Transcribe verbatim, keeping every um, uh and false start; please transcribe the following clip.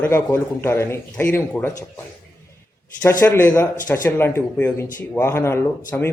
త్వరగా కోలుకుంటారని ధైర్యం కూడా చెప్పాలి. స్ట్రెచర్ లేదా స్ట్రెచర్ లాంటివి ఉపయోగించి వాహనాల్లో సమీప.